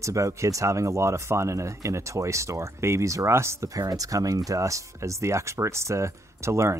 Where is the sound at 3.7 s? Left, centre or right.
Right.